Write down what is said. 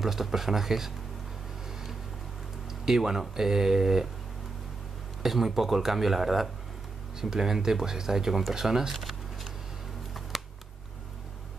Estos personajes. Y bueno, es muy poco el cambio, la verdad. Simplemente pues está hecho con personas.